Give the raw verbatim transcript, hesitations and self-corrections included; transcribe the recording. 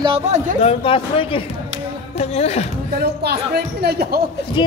Laban, Jay. Dami fast break eh. Dalawang fast break na dyan.